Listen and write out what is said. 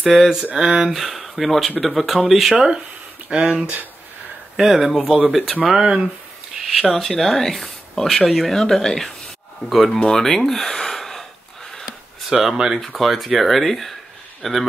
Upstairs, and we're gonna watch a bit of a comedy show, and yeah, then we'll vlog a bit tomorrow and show us your day. I'll show you our day. Good morning. So I'm waiting for Chloe to get ready, and then